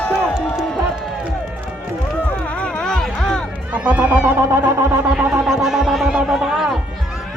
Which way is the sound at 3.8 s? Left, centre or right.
Right.